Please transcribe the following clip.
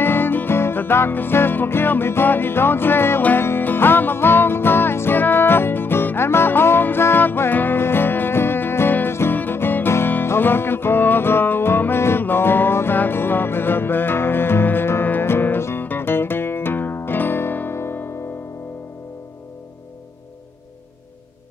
The doctor says 'twill kill me, but he don't say when. I'm a long line skinner, and my home's out west. I'm looking for the woman, Lord, that love me the best.